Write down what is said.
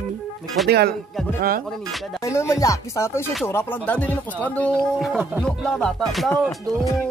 Pati nga. Ha? Ano man yaki sa ato, sa tsura pa lang dan, dili mapuslan do. Ano lang bata, do.